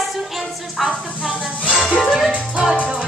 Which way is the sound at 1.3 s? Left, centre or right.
Centre.